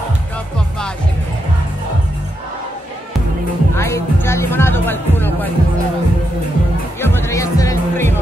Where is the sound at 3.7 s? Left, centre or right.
Centre.